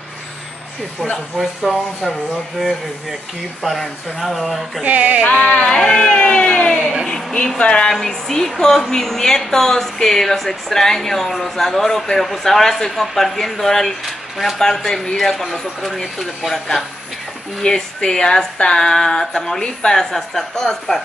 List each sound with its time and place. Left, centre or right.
1.4 s speech: centre
3.6 s speech: centre
4.8 s music: right
5.3 s speech: left
5.7 s a woman's voice: centre
6.1 s speech: left
7.9 s a woman's voice: centre
14.0 s speech: centre
14.6 s a woman's voice: centre
17.6 s a woman's voice: centre